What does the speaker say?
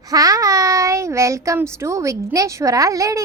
Hi, welcomes to Vigneshwara lady.